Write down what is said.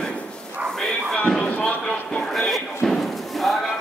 Venga a nosotros tu reino. Hágase.